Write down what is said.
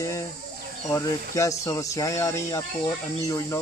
और क्या समस्याएं आ रही हैं आपको और अन्य योजनाओं?